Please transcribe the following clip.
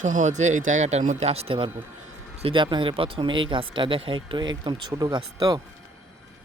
সহজে এই জায়গাটার মধ্যে আসতে পারবো। যদি আপনাদের প্রথমে এই গাছটা দেখাই একটু, একদম ছোট গাছ তো।